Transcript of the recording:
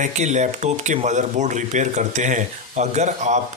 के लैपटॉप के motherboard repair करते हैं। अगर आप।